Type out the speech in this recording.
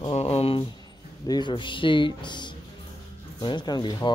These are sheets. Man, it's gonna be hard.